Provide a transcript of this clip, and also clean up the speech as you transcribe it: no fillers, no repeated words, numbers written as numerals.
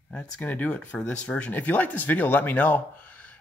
That's going to do it for this version. If you like this video, let me know.